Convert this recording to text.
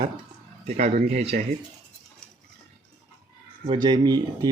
ते काढून घ्यायचे आहेत व जे मी 3.